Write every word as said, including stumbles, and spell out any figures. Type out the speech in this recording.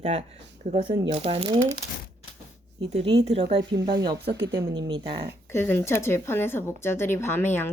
그것은 여관에 이들이 들어갈 빈 방이 없었기 때문입니다. 그 근처 들판에서 목자들이 밤에 양.